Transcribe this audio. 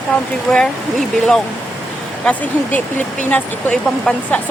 Country where we belong. Kasi hindi Pilipinas, ito ibang bansa.